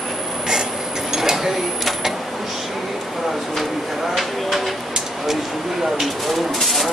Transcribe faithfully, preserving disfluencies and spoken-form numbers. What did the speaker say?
ژنەکەی کوشی فرانسۆ میتەران ڕئیس جمهوری.